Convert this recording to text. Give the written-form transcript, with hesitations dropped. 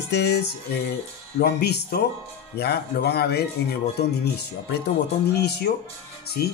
Ustedes lo han visto, ya lo van a ver en el botón de inicio. Aprieto el botón de inicio, ¿sí?